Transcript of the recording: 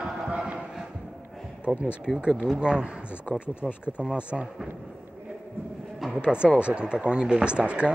Podniósł piłkę długą, zaskoczył troszkę Tomasa. Wypracował sobie tą taką niby wystawkę.